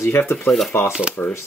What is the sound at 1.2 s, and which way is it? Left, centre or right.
Speech, left.